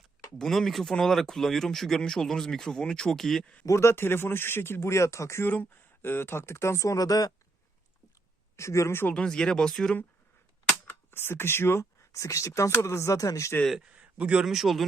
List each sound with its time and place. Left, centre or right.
0.3 s speech: centre
3.7 s speech: left
6.0 s speech: left
8.5 s speech: left
9.1 s speech: centre
11.1 s speech: left
13.9 s a sound: right
14.4 s speech: centre